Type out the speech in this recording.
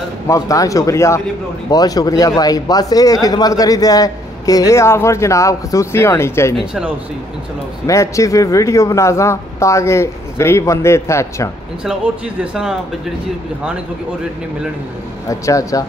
محبتاں شکریہ، بہت شکریہ بھائی۔ بس اے خدمت کری تے ہے کہ اے آفر جناب خصوصی ہونی چاہیے۔ انشاءاللہ ہوسی، انشاءاللہ ہوسی۔ میں اچھی پھر ویڈیو بناساں تاکہ غریب بندے اتھے اچھن۔ انشاءاللہ اور چیز دیساں، جیڑی چیز ہاں نہیں تو کہ اور ریٹ نہیں ملنی۔ اچھا، اچھا۔